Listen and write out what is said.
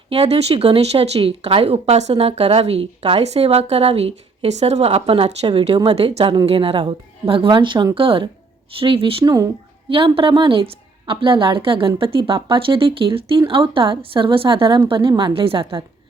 या दिवशी गणेशाची काय उपासना करावी, काय सेवा करावी, हे सर्व आपण आजच्या व्हिडिओमध्ये जाणून घेणार आहोत. भगवान शंकर, श्री विष्णू यांप्रमाणेच आपल्या लाडक्या गणपती बाप्पाचे देखील तीन अवतार सर्वसाधारणपणे मानले जातात.